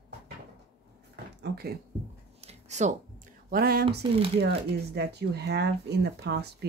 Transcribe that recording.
Okay, so what I am seeing here is that you have in the past been